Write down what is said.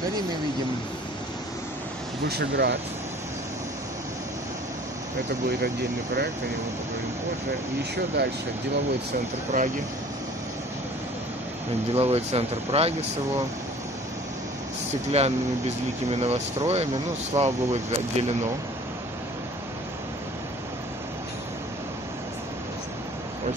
Вдали мы видим Вышеград. Это будет отдельный проект, о нем мы поговорим позже. И еще дальше деловой центр Праги. Деловой центр Праги с его стеклянными безликими новостроями. Ну, слава богу, это отделено.